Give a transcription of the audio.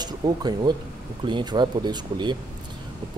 Ou canhoto, o cliente vai poder escolher.